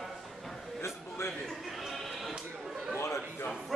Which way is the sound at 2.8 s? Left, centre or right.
Centre.